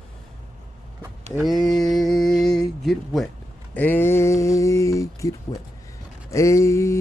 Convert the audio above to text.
Hey, get wet. Hey, get wet. Hey.